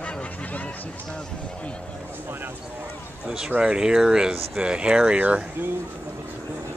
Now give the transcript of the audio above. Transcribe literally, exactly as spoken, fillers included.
This right here is the Harrier.